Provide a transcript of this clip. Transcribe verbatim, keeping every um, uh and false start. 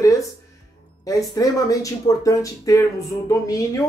Três, é extremamente importante termos o domínio.